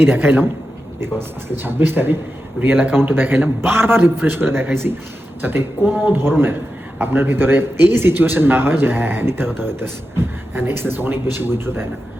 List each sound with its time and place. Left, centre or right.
0.0 s speech: right
2.6 s speech: right